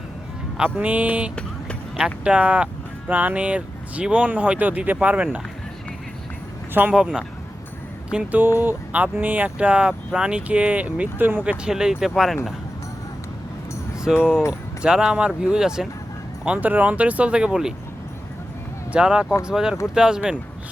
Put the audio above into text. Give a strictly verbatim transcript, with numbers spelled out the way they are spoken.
আপনি একটা প্রাণের জীবন হয়তো দিতে পারবেন না, সম্ভব না, কিন্তু আপনি একটা প্রাণীকে মৃত্যুর মুখে ঠেলে দিতে পারেন না। সো যারা আমার ভিউজ আছেন, অন্তরের অন্তরস্থল থেকে বলি, যারা কক্সবাজার ঘুরতে আসবেন।